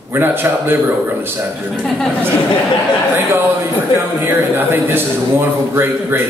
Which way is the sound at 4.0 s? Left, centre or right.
Right.